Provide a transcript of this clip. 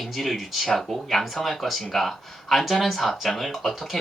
인지를 유치하고 양성할 것인가, 안전한 사업장을 어떻게